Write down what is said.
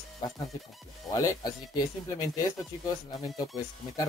Bastante complejo, ¿vale? Así que simplemente esto, chicos, lamento pues comentar.